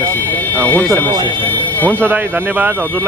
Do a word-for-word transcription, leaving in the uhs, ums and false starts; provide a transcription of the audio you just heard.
हुन्छ समस्या छैन। हुन्छ दाइ, धन्यवाद हजुरलाई।